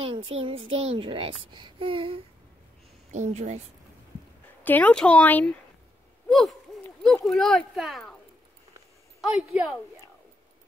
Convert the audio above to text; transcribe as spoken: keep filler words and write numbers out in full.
Seems dangerous. Uh, dangerous. Dinner time. Woof! Look what I found! A yo-yo.